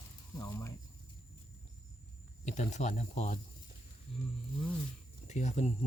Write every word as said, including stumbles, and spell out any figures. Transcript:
เงาไหม เป็นต้นสอนนะพอ ที่ว่าเพิ่น